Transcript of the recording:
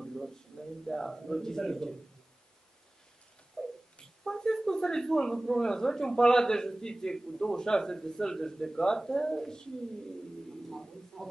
Și înaintea logisticii. V-am zis cum se rezolvă problema. Se face un palat de justiție cu 26 de săli de judecată și...